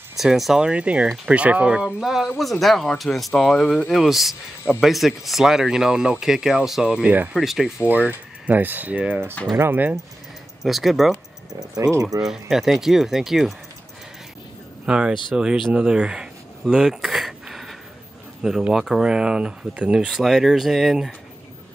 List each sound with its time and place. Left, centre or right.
0.2 s speech: centre
1.0 s speech: centre
1.3 s speech: centre
2.0 s speech: centre
3.9 s speech: centre
4.9 s speech: centre
8.5 s speech: right
10.6 s speech: centre
11.8 s speech: right
12.2 s speech: centre
14.9 s speech: centre